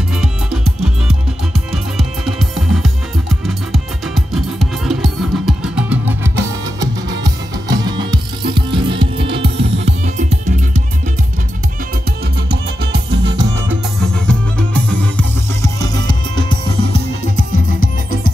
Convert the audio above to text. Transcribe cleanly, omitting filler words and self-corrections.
(no speech)